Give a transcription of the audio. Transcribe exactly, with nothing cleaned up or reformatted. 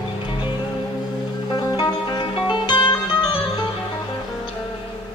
(no speech)